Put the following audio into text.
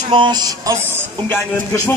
Manche ass umgaangen geschwommen.